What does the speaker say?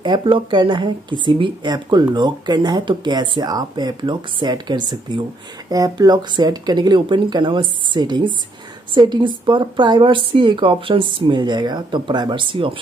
App lock करना है, किसी भी ऐप को लॉक करना है तो कैसे आप app lock set कर सकती हो। App lock set करने के लिए ओपन करना होगा सेटिंग्स। सेटिंग्स पर प्राइवेसी एक ऑप्शन मिल जाएगा, तो प्राइवेसी ऑप्शन।